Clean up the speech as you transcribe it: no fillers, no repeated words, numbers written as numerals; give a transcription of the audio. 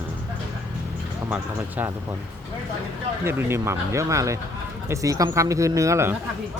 ข้าวหมักธรรมชาติทุกคน เนี่ยดูนี่หม่ำเยอะมากเลยไอ้สีคำๆนี่คือเนื้อเหรอ เนื้อค่ะพี่